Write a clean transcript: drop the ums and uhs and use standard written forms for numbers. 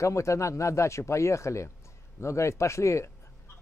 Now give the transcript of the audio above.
Кому-то на дачу поехали, но, говорит, пошли.